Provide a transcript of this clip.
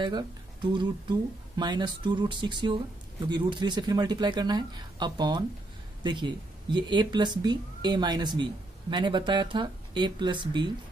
जाएगा 2 √2 माइनस 2 √6 ही होगा, क्योंकि √3 से फिर मल्टीप्लाई करना है, अपॉन देखिए ये a plus b a minus b, मैंने बताया था a plus b।